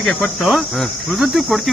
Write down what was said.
ಕೊಟ್ಟು ಉಳಿದದ್ದು ಕೊಡ್ತೀವಿ.